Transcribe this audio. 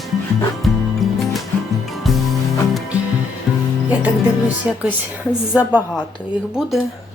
Я так дивлюсь, якось забагато їх буде.